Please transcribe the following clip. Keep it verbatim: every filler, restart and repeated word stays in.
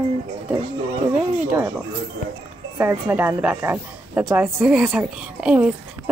They're, they're very adorable. Sorry, it's my dad in the background. That's why I was sorry. Anyways.